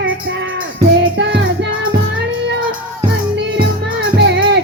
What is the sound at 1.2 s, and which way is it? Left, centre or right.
Music, right.